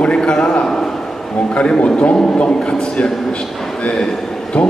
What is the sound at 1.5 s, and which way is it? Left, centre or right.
Speech, left.